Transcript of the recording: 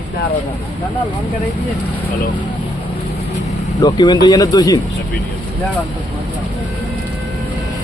ના, લોન કરાવી દઈએ. હલો. ડોક્યુમેન્ટ તો એને જ જોશી ને.